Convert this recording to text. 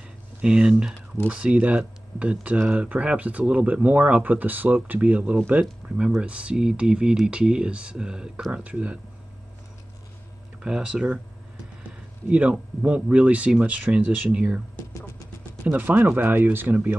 And we'll see that perhaps it's a little bit more. I'll put the slope to be a little bit. Remember, C dVdt is current through that capacitor. You won't really see much transition here. And the final value is going to be a